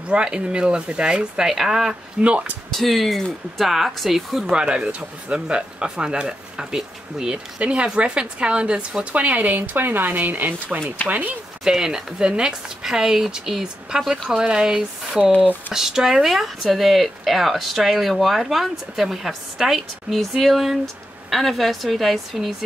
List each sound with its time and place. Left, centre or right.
0.1 s speech: centre
1.5 s speech: centre
2.2 s speech: right
2.7 s speech: centre
4.5 s speech: centre
11.6 s speech: centre